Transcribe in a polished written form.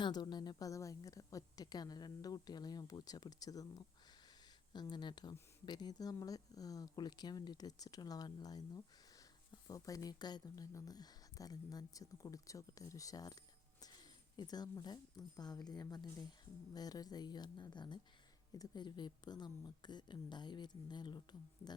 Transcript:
അതുകൊണ്ട് തന്നെ ഇപ്പോൾ അത് ഭയങ്കര ഒറ്റയ്ക്കാണ്. രണ്ട് കുട്ടികളെയും പൂച്ച പിടിച്ച് തിന്നു അങ്ങനെ കേട്ടോ. പിന്നെ ഇത് നമ്മൾ കുളിക്കാൻ വേണ്ടിയിട്ട് വെച്ചിട്ടുള്ള വെള്ളമായിരുന്നു. അപ്പോൾ പനിയൊക്കെ ആയതുകൊണ്ട് തന്നെ ഒന്ന് തല നനച്ചൊന്ന് കുളിച്ച് നോക്കട്ടെ, ഒരു ഉഷാറില്ല. ഇത് നമ്മുടെ പാവൽ, ഞാൻ പറഞ്ഞില്ലേ വേറൊരു തൈ പറഞ്ഞാൽ അതാണ്. ഇത് കരിവേപ്പ് നമുക്ക് ഉണ്ടായി വരുന്നേ ഉള്ളൂ കേട്ടോ. ഇതാണ്.